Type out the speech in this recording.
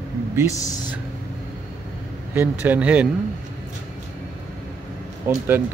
Bis hinten hin. Und dann